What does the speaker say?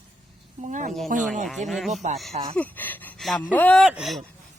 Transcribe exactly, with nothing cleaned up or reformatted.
บ่งาม พ่อใหญ่ พ่อใหญ่น้อยเจ็บเห็ดบ่บาดขา ดำเบิด